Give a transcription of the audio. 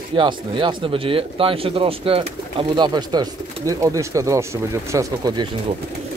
Jasny, jasny będzie tańszy troszkę, a Budapeszt też o dyszkę droższy będzie, przeskok o 10 zł.